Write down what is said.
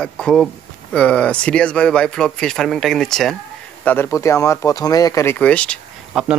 খুব সিরিয়াসভাবে biofloc fish ফার্মিংটাকে নিচ্ছেন, তাদের প্রতি আমার প্রথমেই একটা রিকোয়েস্ট, আপনারা।